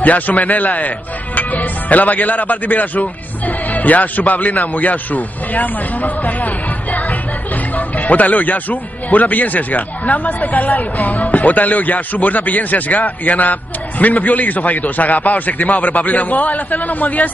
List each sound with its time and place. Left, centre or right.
0.0 s speech: left